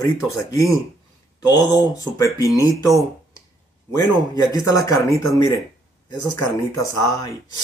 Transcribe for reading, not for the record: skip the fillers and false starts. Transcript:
Fritos aquí, todo, su pepinito. Bueno, y aquí están las carnitas, miren. Esas carnitas, ay.